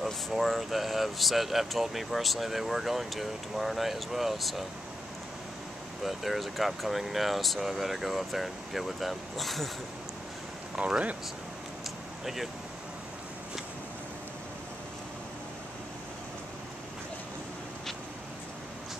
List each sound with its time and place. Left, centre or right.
0.0 s speech: centre
6.0 s speech: centre
10.8 s speech: right